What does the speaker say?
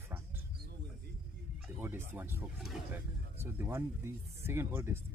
Front. The oldest one slopes to the back. So the second oldest.